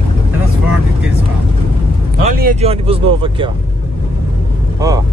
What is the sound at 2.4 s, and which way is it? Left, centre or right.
Speech, centre.